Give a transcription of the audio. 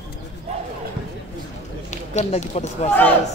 Gandaki Pradesh versus.